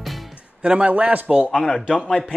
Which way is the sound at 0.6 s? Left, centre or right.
Right.